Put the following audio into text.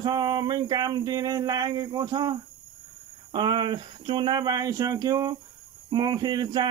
सबै कामतिरै लागेको छ। चुनाव आइसक्यो, मङ्सिर 4।